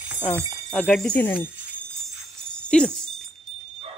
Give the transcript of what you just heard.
ఆ గడ్డి తినండి, తిను.